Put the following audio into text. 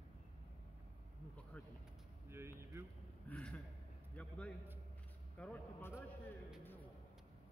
Ну, как хотите. Я и не бью. Я подаю. Короткие подачи у меня лучше.